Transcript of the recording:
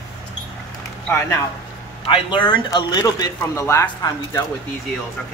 All right, now, I learned a little bit from the last time we dealt with these eels, okay?